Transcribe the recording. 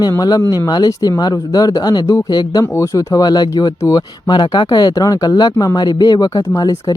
મલમની માલિશથી મારું દર્દ અને દુઃખ એકદમ ઓછું થવા લાગ્યું હતું. મારા કાકાએ 3 કલાકમાં મારી 2 વખત માલિશ કરી.